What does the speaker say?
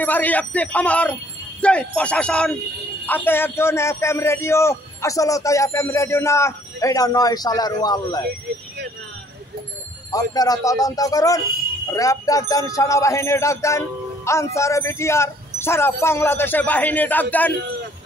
বাড়ি একটি খামার, যে প্রশাসন হাতে একজন FM radio, আসলে তাই FM radio না, এটা 9 সালের ওয়ারলেস। আপনারা তদন্ত করুন, র্যাব ডাক দেন, সেনাবাহিনী ডাক দেন, আনসার বিটিআর, সারা বাংলাদেশে বাহিনী ডাক দেন।